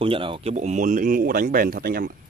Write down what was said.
Công nhận là cái bộ môn lưỡi ngũ đánh bền thật anh em ạ.